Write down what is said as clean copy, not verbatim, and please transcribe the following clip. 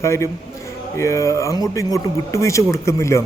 കാര്യം അങ്ങോട്ടും ഇങ്ങോട്ടും വിട്ടുവീഴ്ച കൊടുക്കുന്നില്ല.